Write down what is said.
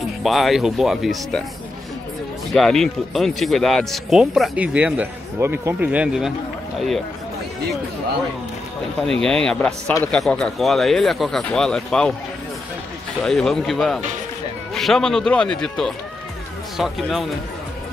Bairro Boa Vista. Garimpo Antiguidades, compra e venda. O homem compra e vende, né? Aí, ó. Tem pra ninguém, abraçado com a Coca-Cola. Ele é a Coca-Cola, é pau. Isso aí, vamos que vamos. Chama no drone, editor. Só que não, né?